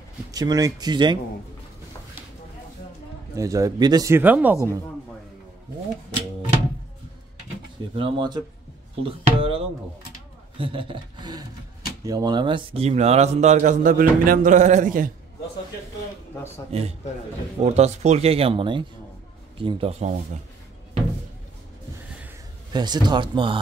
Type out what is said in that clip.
2 million 200 eng. Ajoyib. Bir de sep ham bormi? Oho. Sepini ham ochib pulni qilib qo'yaveradi bu. Yomon emas, kiyimlar orasida arkasida bilinmay ham turaveradi ekan. O'rtasi polka ekan buning. Kiyim taxlamoqqa. Pasti tortma.